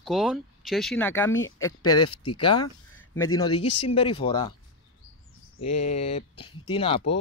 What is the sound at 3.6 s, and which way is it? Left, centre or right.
Speech, left.